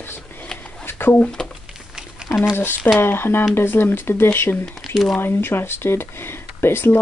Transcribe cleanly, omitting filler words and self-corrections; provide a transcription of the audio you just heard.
That's cool. And there's a spare Hernandez limited edition if you are interested. But it's